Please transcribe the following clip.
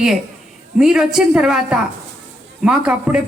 మీరు వచ్చిన తర్వాత మాకు అప్పుడే.